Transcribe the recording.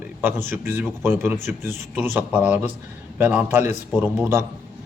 Bakın sürprizli bir kupon yapıyorum. Sürprizi tutturursak para alırız. Ben Antalyaspor'un buradan